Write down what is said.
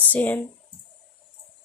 Sen.